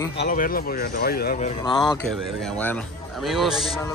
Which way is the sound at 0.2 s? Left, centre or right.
Left.